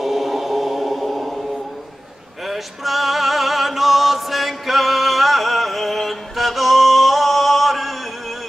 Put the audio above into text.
És para nós encantador.